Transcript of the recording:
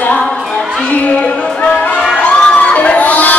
My dear.